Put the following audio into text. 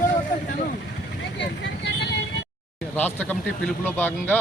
రాష్ట్ర కమిటీ పిలుపులో భాగంగా.